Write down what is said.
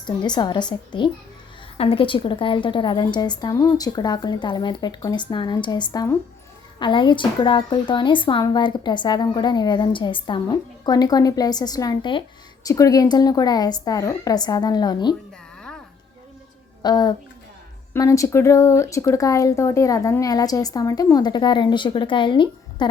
సౌరశక్తి. అందుకే చిక్కుడుకాయలతోటి రథం చేస్తాము. చిక్కుడాకుల్ని తల మీద పెట్టుకొని స్నానం చేస్తాము. అలాగే చిక్కుడాకులతోనే స్వామివారికి ప్రసాదం కూడా నివేదన చేస్తాము. కొన్ని కొన్ని ప్లేసెస్లో అంటే చిక్కుడు గింజలను కూడా వేస్తారు ప్రసాదంలోని. మనం చిక్కుడుకాయలతోటి రథం ఎలా చేస్తామంటే మొదటగా 2 చిక్కుడుకాయలని.